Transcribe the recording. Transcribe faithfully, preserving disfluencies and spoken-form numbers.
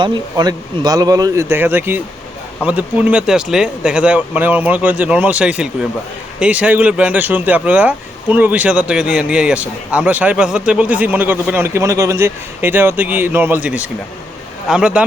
আমি অনেক ভালো ভালো দেখা যায় কি আমাদের পূর্ণিমাতে আসলে দেখা যায়, মানে মনে করেন যে নর্মাল শাড়ি সেল করি আমরা। এই শাড়িগুলো ব্র্যান্ডের শোরুমতে আপনারা পনেরো বিশ হাজার টাকা নিয়ে নিয়ে আসেন। আমরা সাড়ে পাঁচ হাজার টাকা বলতেছি, মনে করতে পারেন অনেকে মনে করবেন যে এটা হয়তো কি নর্মাল জিনিস কিনা। আমরা দাম।